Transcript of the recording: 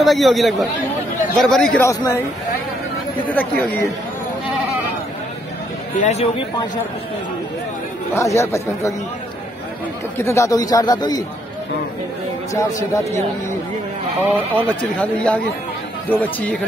की होगी लगभग, बरबरी क्रॉस में है। कितने तक की होगी ये? ऐसी होगी 5055 की। 5500 की। कितने दांत होगी? 4 दांत होगी? 4-6 दांत की होगी। और बच्चे दिखा दो, ये आगे दो बच्चे ये।